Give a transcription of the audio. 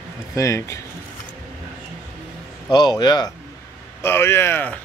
I think. Oh yeah. Oh yeah.